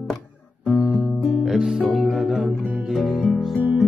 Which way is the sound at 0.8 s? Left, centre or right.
Centre.